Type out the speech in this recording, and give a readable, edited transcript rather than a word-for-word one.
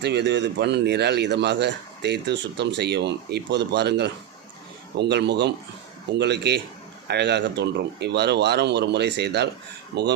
வெதுவெதுப்பான நீரால் இதமாக தேய்த்து சுத்தம் செய்யவும். இப்போது பாருங்கள், உங்கள் முகம் உங்களுக்கே அழகாக தோன்றும். இவ்வாறு வாரம் ஒரு முறை செய்தால் முகம்.